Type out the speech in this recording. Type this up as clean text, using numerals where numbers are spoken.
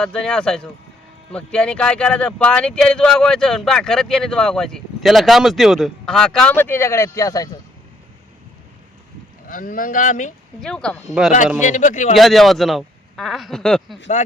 जणी असायचो. मग त्याने काय करायचं, पाणी त्यानेच वागवायचं आणि भाकर त्यानेच वागवायची. त्याला कामच ते होतं. हा, काम त्याच्याकडे ते असायचं. आणि मग आम्ही जेऊ का मग? बर बर मग बाकीच्यांनी बकरी घ्या देवाचं नाव. हा.